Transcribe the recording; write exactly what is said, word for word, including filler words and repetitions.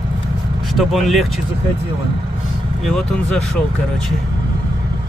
Чтобы он легче заходил. И вот он зашел, короче.